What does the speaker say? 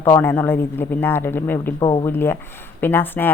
പോണേന്നുള്ള രീതിയിൽ. പിന്നെ ആരെങ്കിലും എവിടെയും പോവില്ല. പിന്നെ ആ സ്നേഹം.